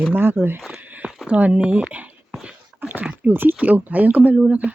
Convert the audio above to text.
มากเลย ตอนนี้ อากาศอยู่ที่กี่องศายังก็ไม่รู้นะคะ